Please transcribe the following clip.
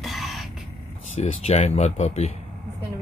The heck? See this giant mud puppy.